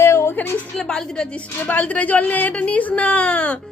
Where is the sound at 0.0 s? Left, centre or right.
Left.